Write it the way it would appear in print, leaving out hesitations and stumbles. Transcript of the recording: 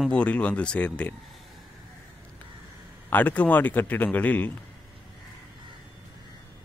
பெரம்பூரில் வந்து சேர்ந்தேன். அடுக்குமாடி கட்டிடங்களில்.